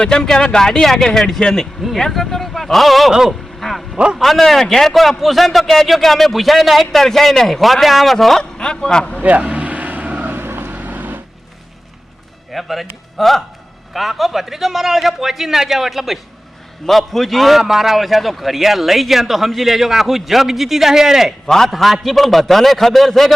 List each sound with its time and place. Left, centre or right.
0.0 s a man's voice: centre
3.6 s a sound: centre
3.9 s a man's voice: centre
4.2 s a man's voice: centre
9.2 s vehicle: right
10.3 s vehicle: right
12.5 s a man's voice: centre
21.4 s a man's voice: centre